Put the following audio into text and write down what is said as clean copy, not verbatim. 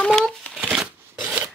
Vediamo.